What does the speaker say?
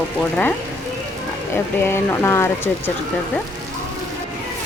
போடுறேன். எப்படி நான் அரைச்சி வச்சுருக்கிறது.